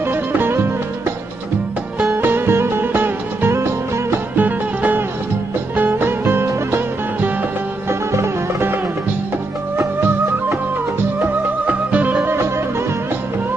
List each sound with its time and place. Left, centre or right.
0.0 s music: right
2.1 s music: right
4.4 s music: right
11.6 s music: right
12.2 s music: right